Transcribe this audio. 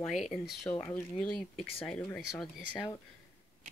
White, and so I was really excited when I saw this out.